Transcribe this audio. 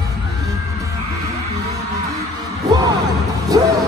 One, two.